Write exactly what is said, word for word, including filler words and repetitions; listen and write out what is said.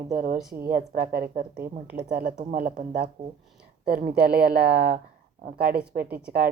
दरवर्षी ह्याच प्रकारे करते. म्हटलं चला तुम्हाला पण दाखवू. तर मी त्याला याला काड्याची पेटीची काडी.